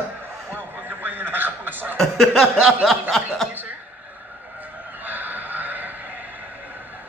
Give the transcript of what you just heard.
Wow, huwag niyo pa yinakap ang asawa. Sir.